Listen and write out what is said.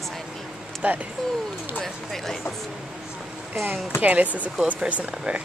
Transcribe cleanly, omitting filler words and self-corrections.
But Ooh, bright lights. And Candace is the coolest person ever.